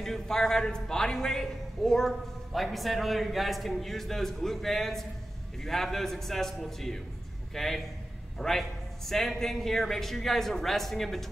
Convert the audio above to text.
Do fire hydrants body weight, or like we said earlier, you guys can use those glute bands if you have those accessible to you, okay? All right, same thing here. Make sure you guys are resting in between.